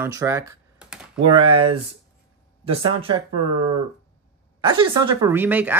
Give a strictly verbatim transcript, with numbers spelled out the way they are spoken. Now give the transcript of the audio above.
Soundtrack, whereas the soundtrack for actually the soundtrack for Remake.